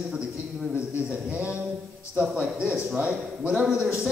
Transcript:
for the kingdom is at hand. Stuff like this, right? Whatever they're saying.